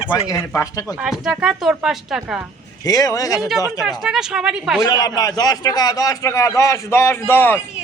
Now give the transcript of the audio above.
এখানে 5 টাকা। 5 টাকা, তোর 5 টাকা। হে হয়ে গেছে 10 টাকা। যখন 5 টাকা, সবারই 5 টাকা। বললাম না, 10 টাকা, 10 টাকা, 10 10 10।